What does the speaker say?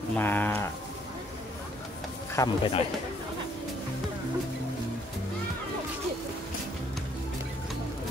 มา ค่ำไปหน่อย